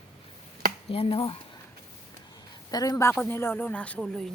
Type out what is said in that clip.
Yan o. Pero yung bakod ni Lolo nasuloy.